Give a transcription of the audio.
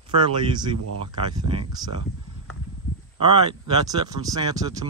Fairly easy walk, I think. So, all right, that's it from Santo.